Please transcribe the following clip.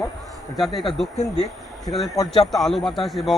যাতে এটা দক্ষিণ দিক, সেখানে পর্যাপ্ত আলো বাতাস এবং।